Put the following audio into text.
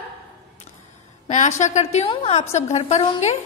मैं आशा करती हूँ आप सब घर पर होंगे।